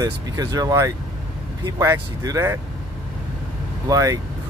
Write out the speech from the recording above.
Because you're like, people actually do that? Like,